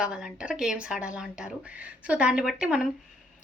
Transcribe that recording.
కావాలంటారు, games ఆడాలంటారు. So దాన్ని బట్టి మనం.